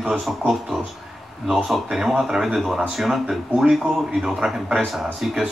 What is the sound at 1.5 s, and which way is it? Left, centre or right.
A man's voice, centre.